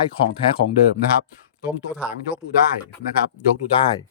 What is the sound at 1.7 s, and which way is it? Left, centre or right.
Speech, centre.